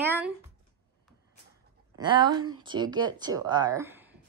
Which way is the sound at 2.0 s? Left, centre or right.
Centre.